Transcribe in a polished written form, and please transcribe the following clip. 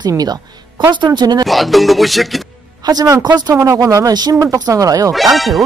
입니다. 커스텀 전에는 반동놈의 새끼. 하지만 커스텀을 하고 나면 신분 떡상을 하여 깡패로.